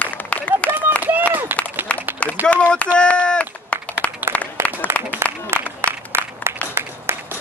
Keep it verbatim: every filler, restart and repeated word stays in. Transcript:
Let's go, Montis! Let's go, Montis!